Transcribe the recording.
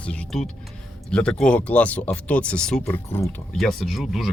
Сиджу тут. Для такого класу авто це супер круто. Я сиджу дуже.